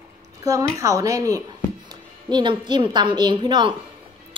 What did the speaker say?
เครื่องมันเข้าแน่นี่ นี่น้ำจิ้มตำเองพี่น้อง